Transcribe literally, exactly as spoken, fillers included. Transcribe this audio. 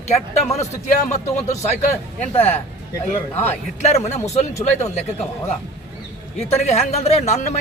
ಕೆಟ್ಟ ಮನಸ್ಥಿತಿಯ ಮತ್ತು ಒಂದು ಸೈಕ ಎಂತ ಹಾ ಹಿಟ್ಲರ್ ಮನೆ ಮುಸಲಿನ್ ಚಲೋ ಐತೆ ಒಂದು ಲೆಕ್ಕಕ್ಕೆ ಅವ, ಹೌದಾ? ಈತನಿಗೆ ಹೆಂಗಂದ್ರೆ ನನ್ನ.